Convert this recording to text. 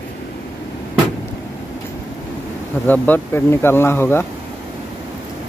Rubber पेड़ निकालना होगा।